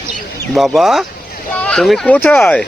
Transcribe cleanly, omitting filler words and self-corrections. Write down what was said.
বাবা, তুমি কোথায়?